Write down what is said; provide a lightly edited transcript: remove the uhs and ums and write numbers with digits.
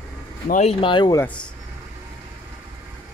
Na így már jó lesz.